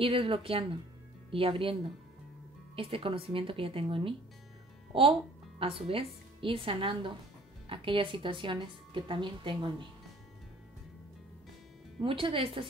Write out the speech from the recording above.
Ir desbloqueando y abriendo este conocimiento que ya tengo en mí, o a su vez ir sanando aquellas situaciones que también tengo en mí. Muchas de estas